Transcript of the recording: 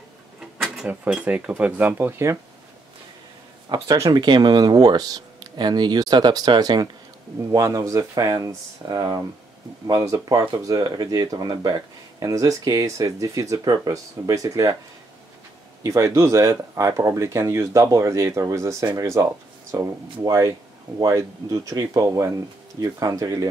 For sake of example here, obstruction became even worse, and you start obstructing one of the fans, one of the part of the radiator on the back. And in this case, it defeats the purpose. Basically, if I do that, I probably can use double radiator with the same result. So why do triple when you can't really